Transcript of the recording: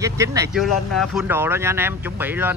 Z9 này chưa lên full đồ đâu nha anh em, chuẩn bị lên.